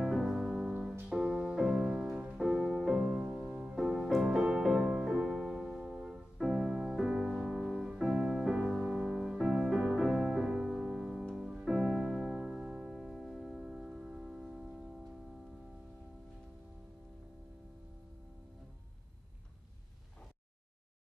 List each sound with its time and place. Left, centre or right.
0.0 s music: centre
3.2 s music: centre
3.4 s music: centre